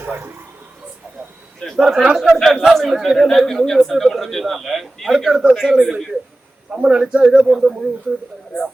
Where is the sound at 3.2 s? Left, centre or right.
Centre.